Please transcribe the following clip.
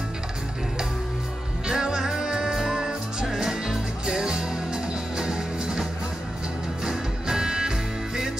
Now I'm trying to catch. Can't